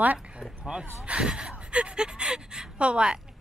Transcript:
What? For what?